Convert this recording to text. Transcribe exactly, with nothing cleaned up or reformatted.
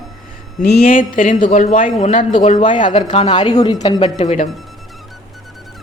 நீயே தெரிந்து கொள்வாய், உணர்ந்து கொள்வாய். அதற்கான அறிகுறி தென்பட்டுவிடும்.